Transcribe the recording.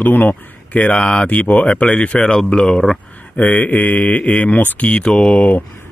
Uno che era tipo Peripheral Blur e Mosquito.